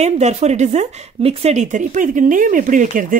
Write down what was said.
Therefore it is a mixed ether. இப்போ இதுக்கு name எப்படி வைக்கிறது?